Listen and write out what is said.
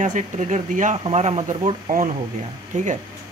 यहाँ से ट्रिगर दिया, हमारा मदरबोर्ड ऑन हो गया, ठीक है।